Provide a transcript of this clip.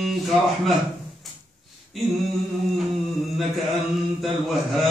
رحمة إنك أنت الوهاب.